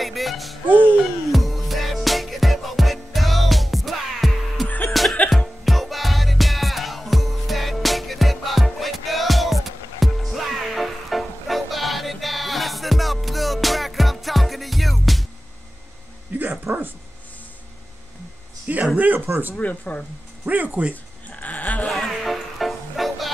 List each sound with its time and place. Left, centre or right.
0.0 s music: centre
16.3 s a sound: right
16.7 s dog: right
18.9 s a sound: right
19.2 s a sound: right
19.6 s speech: left
20.4 s speech: right
20.9 s bleat: left
21.9 s music: centre